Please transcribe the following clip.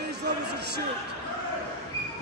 These levels of shit.